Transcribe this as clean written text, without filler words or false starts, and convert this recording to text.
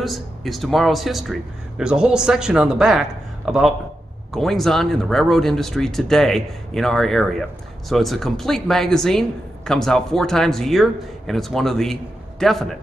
Is tomorrow's history. There's a whole section on the back about goings on in the railroad industry today in our area. So it's a complete magazine, comes out 4 times a year, and it's one of the definite